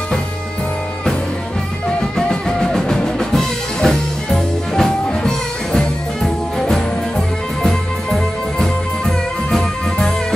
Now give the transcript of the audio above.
(no speech)